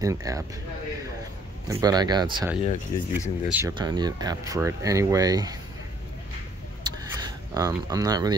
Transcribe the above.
In-app. But I gotta tell you, if you're using this, you're gonna need an app for it anyway. I'm not really